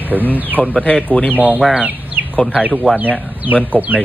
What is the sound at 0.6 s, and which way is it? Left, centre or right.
Speech, left.